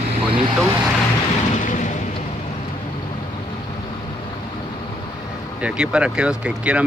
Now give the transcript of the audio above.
Bonito. Y aquí para aquellos que quieran